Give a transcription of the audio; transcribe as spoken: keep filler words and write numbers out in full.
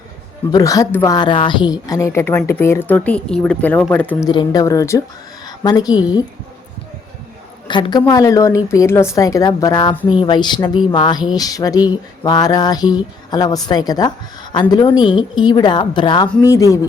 బృహద్వారాహి అనేటటువంటి పేరుతోటి ఈవిడ పిలువబడుతుంది. రెండవ రోజు మనకి ఖడ్గమాలలోని పేర్లు వస్తాయి కదా, బ్రాహ్మి, వైష్ణవి, మాహేశ్వరి, వారాహి అలా వస్తాయి కదా. అందులోని ఈవిడ బ్రాహ్మీదేవి.